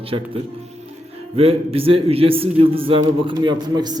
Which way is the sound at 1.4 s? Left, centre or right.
Right.